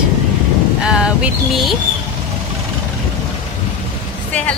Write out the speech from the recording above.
With me. Say hello.